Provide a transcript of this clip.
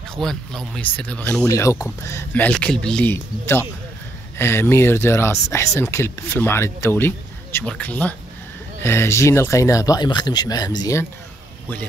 اخوان اللهم يسر، دابا غنولعوكم مع الكلب اللي دا meilleur de race، أحسن كلب في المعرض الدولي تبارك الله. جينا لقيناه باقي ما خدمش معاه مزيان. ولكن.